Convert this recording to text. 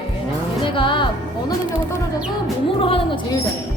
얘네가 언어 능력은 떨어져도 몸으로 하는 건 제일 잘해요.